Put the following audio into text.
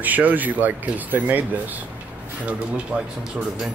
It shows you, like, because they made this, you know, to look like some sort of vintage.